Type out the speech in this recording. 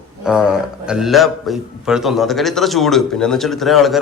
അല്ല, ഇപ്പോഴത്തെ ഒന്നാമത്തെ കാര്യം ഇത്ര ചൂട്, പിന്നെന്ന് വെച്ചാൽ ഇത്രയും ആൾക്കാർ.